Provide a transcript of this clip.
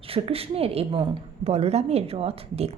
শ্রীকৃষ্ণের এবং বলরামের রথ দেখতে।